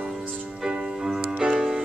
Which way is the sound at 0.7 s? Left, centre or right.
Right.